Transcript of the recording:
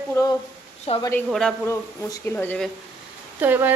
পুরো সবারই ঘোরা পুরো মুশকিল হয়ে যাবে। তো এবার।